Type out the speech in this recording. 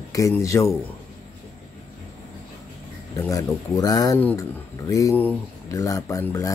Kenzo dengan ukuran ring 18.